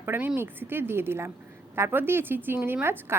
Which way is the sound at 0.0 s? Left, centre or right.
Right.